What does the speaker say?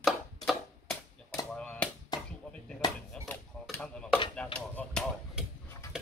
Yog qhov uas tsuj ob peb teg koj tseem nyob rau qhov qab ntawd mas kuv da rau koj tau.